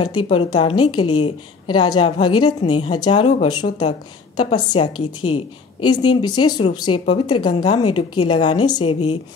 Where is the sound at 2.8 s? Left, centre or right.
Centre.